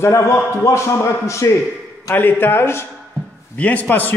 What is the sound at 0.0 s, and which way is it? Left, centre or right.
A man's voice, left.